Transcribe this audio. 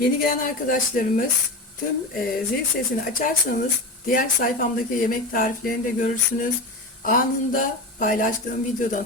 Yeni gelen arkadaşlarımız tüm zil sesini açarsanız diğer sayfamdaki yemek tariflerini de görürsünüz. Anında paylaştığım videodan.